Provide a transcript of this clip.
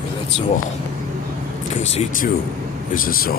That's all. Because he too is a soul.